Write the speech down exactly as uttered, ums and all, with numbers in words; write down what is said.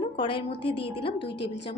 কড়াইয়ের মধ্যে দিয়ে দিলাম দুই টেবিল চামচ।